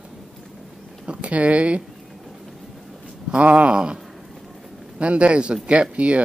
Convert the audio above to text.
Okay. Then there is a gap here.